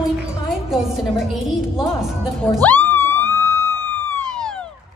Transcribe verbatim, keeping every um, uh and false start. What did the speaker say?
Five goes to number eighty, Lost the Four.